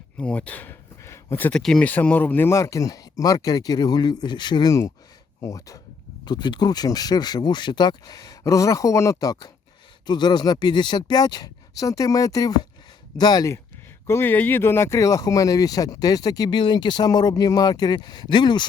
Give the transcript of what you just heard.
От. Оце такий мій саморобний маркер, який регулює ширину. От. Тут відкручуємо ширше, вужче, так. Розраховано так. Тут зараз на 55 сантиметрів. Далі, коли я їду, на крилах у мене висять теж такі біленькі саморобні маркери. Дивлюсь,